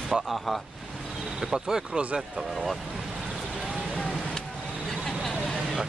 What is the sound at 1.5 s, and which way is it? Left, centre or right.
Speech, centre.